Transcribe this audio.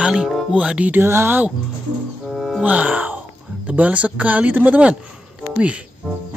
Wadidaw. Wow, tebal sekali teman-teman. Wih.